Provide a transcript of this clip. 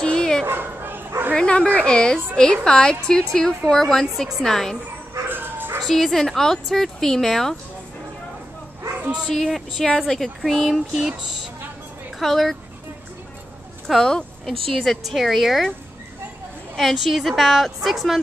Her number is 85224169. She is an altered female, and she has like a cream peach color coat, and she is a terrier, and she's about 6 months.